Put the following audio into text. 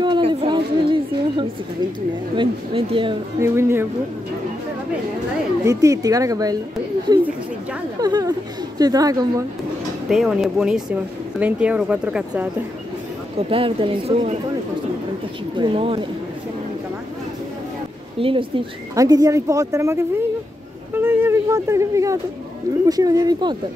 Le braccia, bellissimo. Questo fa 21 euro. 20 euro. Di Winnie the Pooh. Va bene, è una L. Di Titti, guarda che bello. Che sei gialla. C'è Dragon Ball. Peony è buonissima. 20 euro, 4 cazzate. Coperte, lenzuola. Costano 35 Piumoni. Lilo Stitch. Anche di Harry Potter, ma che figo. Guarda di Harry Potter, che figata. Il cuscino di Harry Potter.